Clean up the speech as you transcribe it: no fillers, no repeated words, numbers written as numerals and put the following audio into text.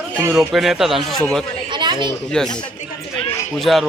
तुम्ही रोपवेने येतात आमच्यासोबत. येस, पूजा.